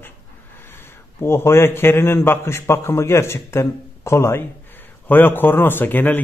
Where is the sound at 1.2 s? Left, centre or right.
Left.